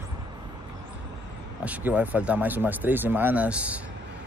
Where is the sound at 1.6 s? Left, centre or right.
Centre.